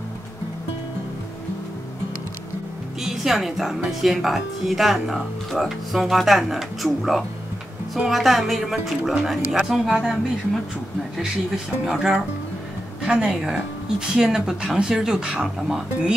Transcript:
第一项呢，咱们先把鸡蛋呢和松花蛋呢煮了。松花蛋为什么煮了呢？你要松花蛋为什么煮呢？这是一个小妙招。它那个一切，那不糖心儿就淌了吗？你。